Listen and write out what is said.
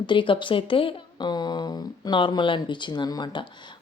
3 cups అయితే normal అనిపించింది అనమాట.